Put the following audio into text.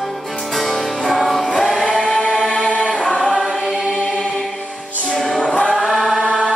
경배하리 주.